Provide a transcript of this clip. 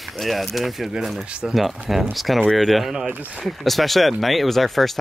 Yeah, it didn't feel good in there still. No, yeah, it's kind of weird, yeah. I don't know, I just... Especially at night, it was our first time.